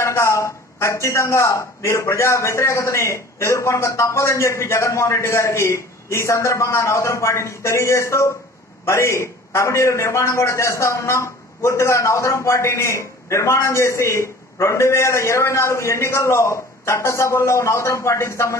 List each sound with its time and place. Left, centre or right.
0.0 s a man's voice: left